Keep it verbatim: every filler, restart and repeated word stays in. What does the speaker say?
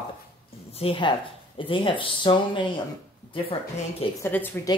They have they have so many um, different pancakes that it's ridiculous.